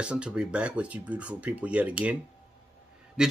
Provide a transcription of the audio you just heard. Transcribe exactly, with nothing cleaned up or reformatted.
To be back with you beautiful people yet again. Did